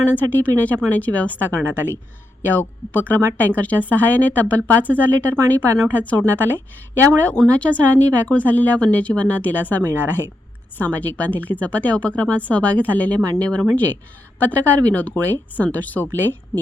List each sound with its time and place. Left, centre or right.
0.1 s speech: left